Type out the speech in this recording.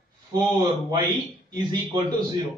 4y is equal to 0.